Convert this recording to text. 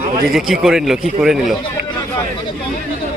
যে কি করে নিল, কি করে নিল।